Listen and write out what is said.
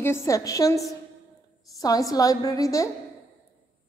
Sections science library دے۔